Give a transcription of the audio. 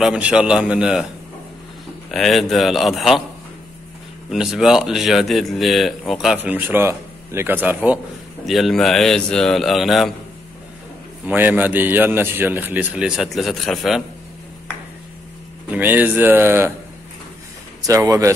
ان شاء الله من عيد الأضحى. بالنسبة للجديد اللي وقع في المشروع اللي كتعرفوا ديال الماعز الاغنام. المهم هذه هي النتيجة اللي خليتها ثلاثة خرفان. المعيز حتى هو.